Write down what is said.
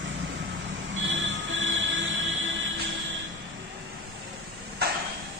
(no speech)